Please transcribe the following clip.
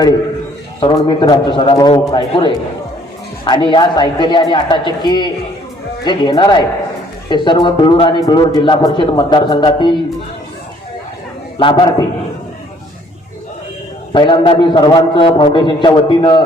तरुण मित्र आमचे सदाभाऊ कायपुरे आणि या सायकली आणि आटाचक्की जे घेणार आहेत ते सर्व बिळूर आणि बिळूर जिल्हा परिषद मतदारसंघातील लाभार्थी. पहिल्यांदा मी सर्वांचं फाउंडेशनच्या वतीनं.